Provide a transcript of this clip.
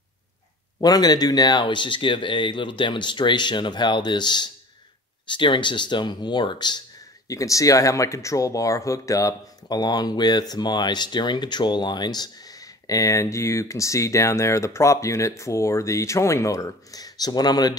What I'm going to do now is just give a little demonstration of how this steering system works. You can see I have my control bar hooked up along with my steering control lines, and you can see down there the prop unit for the trolling motor. So what I'm going to